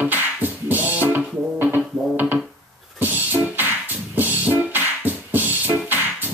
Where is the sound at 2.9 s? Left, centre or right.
Right.